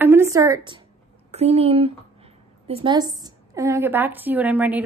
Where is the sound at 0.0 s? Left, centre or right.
Centre.